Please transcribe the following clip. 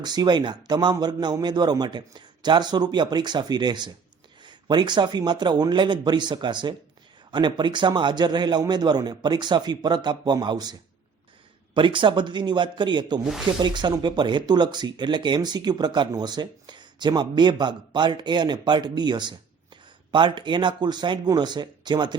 સિવાયના તમામ વર્ગના ઉમેદવારો માટે 400 રૂપિયા પરીક્ષા ફી રહેશે. પરીક્ષા ફી માત્ર ઓનલાઈન જ ભરી શકાશે અને પરીક્ષામાં હાજર રહેલા ઉમેદવારોને પરીક્ષા ફી પરત આપવામાં આવશે. પરીક્ષા પદ્ધતિની વાત કરીએ તો મુખ્ય પરીક્ષાનું પેપર હેતુલક્ષી એટલે કે એમસીક્યુ પ્રકારનું હશે, જેમાં બે ભાગ, પાર્ટ એ અને પાર્ટ બી હશે. પાર્ટ એના કુલ 60 ગુણ હશે, જેમાં